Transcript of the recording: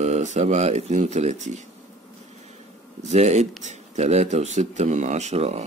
7 32 زائد 3.6 R.